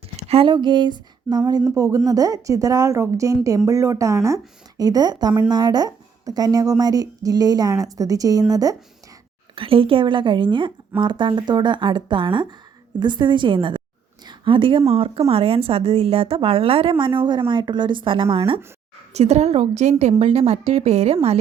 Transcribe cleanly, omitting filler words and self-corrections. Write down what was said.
Hello guys, നമ്മളിന്ന് പോകുന്നത് ചിതറാൾ rock Jain ടെമ്പിളിലോട്ടാണ്. ഇത് തമിഴ്നാട് കന്യാകുമാരി ജില്ലയിലാണ് സ്ഥിതി ചെയ്യുന്നത്. കളിയിക്കാവിള കഴിഞ്ഞ് മാർത്താണ്ഡത്തോട് അടുത്താണ് ഇത് സ്ഥിതി ചെയ്യുന്നത്. അധികം ആർക്കും അറിയാൻ സാധ്യതയില്ലാത്ത വളരെ മനോഹരമായിട്ടുള്ളൊരു സ്ഥലമാണ്. ചിതറാൾ റോക്ക് ജെയിൻ ടെമ്പിളിന്റെ മറ്റൊരു പേര്.